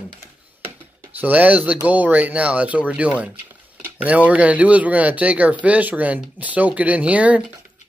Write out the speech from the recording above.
So that is the goal right now. That's what we're doing. And then what we're going to do is we're going to take our fish, we're going to soak it in here.